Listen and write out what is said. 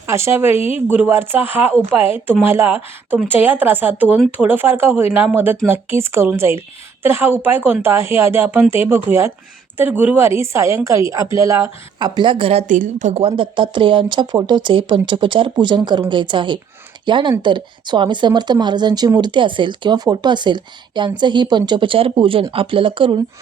अशा वेळी गुरुवारचा हा उपाय तुम्हाला तुमच्या या त्रासातून थोडंफार का होईना मदत नक्कीच करून जाईल. तर हा उपाय कोणता आहे आधी आपण ते बघूयात. तर गुरुवारी सायंकाळी आपल्याला आपल्या घरातील भगवान दत्तात्रेयांच्या फोटोचे पंचोपचार पूजन करून घ्यायचं आहे. यानंतर स्वामी समर्थ महाराजांची मूर्ती असेल किंवा फोटो असेल यांचंही पंचोपचार पूजन आपल्याला करून.